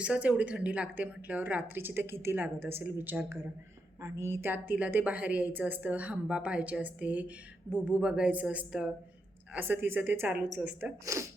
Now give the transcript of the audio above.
दिवसाच एवढी थंडी लागते म्हटल्यावर रात्रीची तर किती लागत असेल विचार करा. आणि त्यात तिला ते बाहेर यायचं असतं, हंबा पाहायचे असते, बुबू बघायचं असतं, असं तिचं ते चालूच असतं.